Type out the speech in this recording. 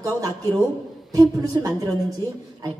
아까운 악기로 팬플룻을 만들었는지 알.